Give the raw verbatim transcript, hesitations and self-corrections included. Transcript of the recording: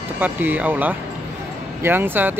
Tepat di aula yang saat